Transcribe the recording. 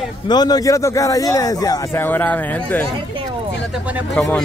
No, no quiero tocar allí, le decía. Seguramente. ¿Cómo?